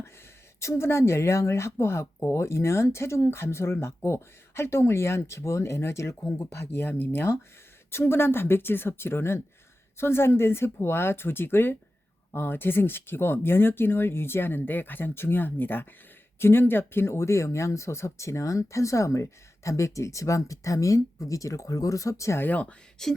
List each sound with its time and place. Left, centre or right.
0.6 s speech: left
22.4 s speech: left
23.0 s a sound: centre